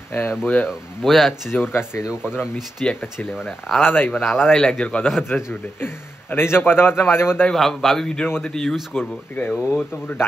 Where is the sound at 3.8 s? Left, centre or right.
Left.